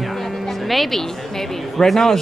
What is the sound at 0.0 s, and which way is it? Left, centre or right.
A woman's voice, centre.